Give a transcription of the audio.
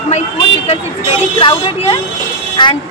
My food because it's very crowded here and.